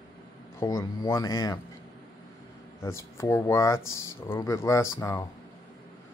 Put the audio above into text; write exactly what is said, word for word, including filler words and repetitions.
Pulling one amp. That's four watts, a little bit less now.